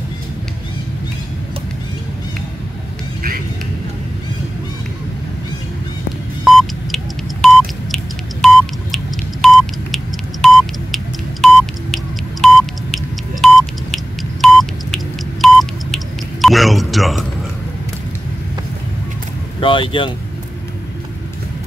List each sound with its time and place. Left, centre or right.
6.4 s telephone dialing: centre
7.4 s a sound: centre
19.6 s vehicle: left